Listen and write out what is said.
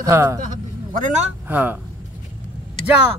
হ্যাঁ। করে না? হ্যাঁ। যা।